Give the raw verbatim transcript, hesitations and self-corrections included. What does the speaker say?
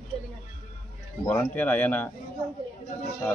Volunteer আয়া না।